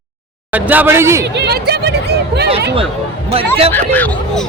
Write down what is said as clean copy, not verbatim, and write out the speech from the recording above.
મજા પડી જી. મજા પડી. મજા.